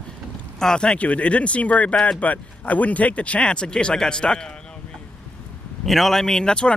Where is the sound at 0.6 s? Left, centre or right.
Centre.